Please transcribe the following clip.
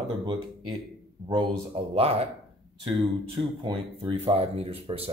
Another book, it rose a lot to 2.35 meters per second.